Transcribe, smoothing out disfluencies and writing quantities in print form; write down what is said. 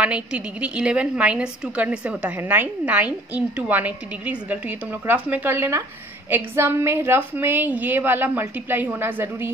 180 degree, 11 minus 2 करने से होता है 9, 9 into 180 degree is equal to, ये तुम लोग रफ में कर लेना, एग्जाम में रफ में ये वाला मल्टीप्लाई होना ज़रूरी।